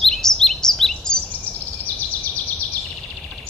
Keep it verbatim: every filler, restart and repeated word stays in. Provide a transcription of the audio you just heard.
(no speech)